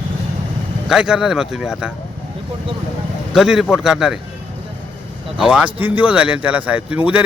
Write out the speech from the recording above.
काय करणार आहे मग तुम्ही आता? कधी रिपोर्ट करणार आहे? अहो, आज 3 दिवस झाले ना त्याला साहेब, तुम्ही उद्या.